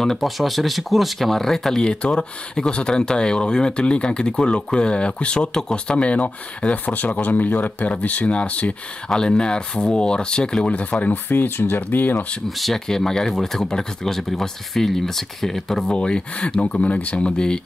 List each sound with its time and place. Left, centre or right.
0.0 s speech: centre
1.8 s speech: centre
9.1 s speech: centre
10.7 s speech: left
12.4 s speech: centre
12.8 s speech: centre
15.9 s speech: centre